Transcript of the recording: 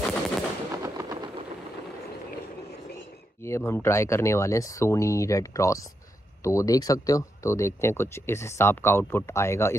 ये अब हम ट्राई करने वाले हैं सोनी रेड क्रॉस, तो देख सकते हो। तो देखते हैं कुछ इस हिसाब का आउटपुट आएगा।